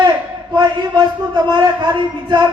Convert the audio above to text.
તો એ વસ્તુ તમારે ખાલી વિચાર.